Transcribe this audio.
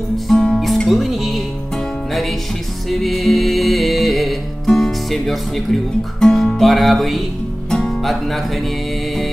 Из полыньи на вещий свет. 7 верст не крюк, пора бы и, однако нет.